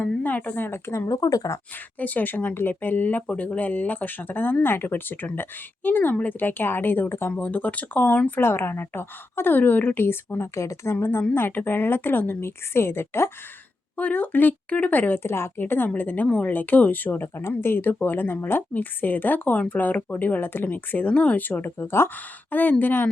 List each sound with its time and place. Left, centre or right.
0.2 s speech: left
0.7 s speech: left
1.0 s speech: left
2.0 s speech: left
8.4 s speech: left
10.5 s speech: left
11.0 s speech: left
13.9 s speech: left
15.2 s speech: left
21.6 s speech: left